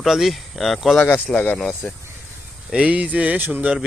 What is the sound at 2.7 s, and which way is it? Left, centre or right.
Speech, right.